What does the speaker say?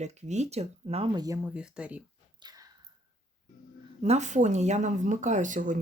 Квітів на моєму вівтарі. На фоні я нам вмикаю сьогодні.